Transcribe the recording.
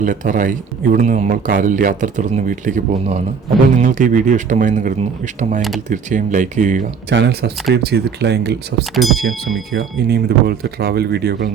എത്താറായി. ഇവിടുന്ന് നമ്മൾ കാറിൽ യാത്ര തുടർന്ന് വീട്ടിലേക്ക് പോകുന്നതാണ്. അപ്പോൾ നിങ്ങൾക്ക് ഈ വീഡിയോ ഇഷ്ടമായെന്ന് കരുതുന്നു. ഇഷ്ടമായെങ്കിൽ തീർച്ചയായും ലൈക്ക് ചെയ്യുക. ചാനൽ സബ്സ്ക്രൈബ് ചെയ്തിട്ടില്ല എങ്കിൽ സബ്സ്ക്രൈബ് ചെയ്യാൻ ശ്രമിക്കുക. ഇനിയും ഇതുപോലത്തെ ട്രാവൽ വീഡിയോകൾ.